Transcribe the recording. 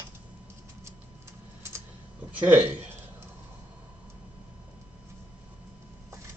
Okay.